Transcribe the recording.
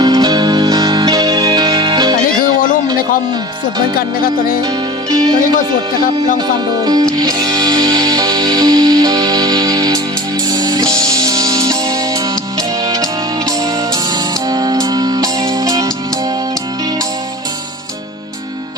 อันนี้คือ volume ในคอมสุดเหมือนกันนะครับตัวนี้ ตัวนี้ก็สุดนะครับลองฟังดู